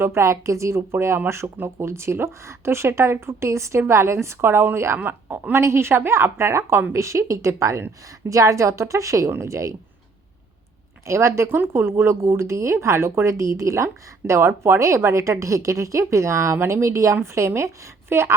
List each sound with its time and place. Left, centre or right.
0.0 s a woman's voice: right
11.0 s a woman's voice: right
11.4 s speech: right